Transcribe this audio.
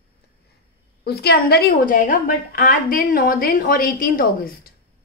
उसके अंदर ही हो जाएगा, बट 8 दिन, 9 दिन और 18 अगस्त।